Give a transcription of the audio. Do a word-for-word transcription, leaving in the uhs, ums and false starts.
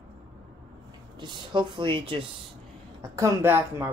Just hopefully just I come back and my